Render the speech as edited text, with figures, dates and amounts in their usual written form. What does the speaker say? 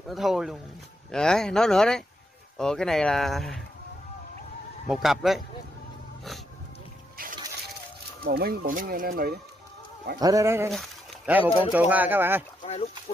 Nó thôi luôn. Đấy, nó nữa đấy. Cái này là một cặp đấy. Bỏ mình lên lấy đấy. Đây đây đây đây. Đây một con trồi hoa các bạn ơi.